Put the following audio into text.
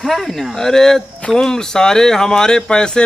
है ना। अरे तुम सारे हमारे पैसे।